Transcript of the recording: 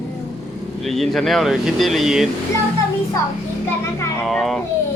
ลียิน Channel หรือคิตตี้ลียิน เราจะมีสองคลิปกันนะคะ อ๋อ ก็คือ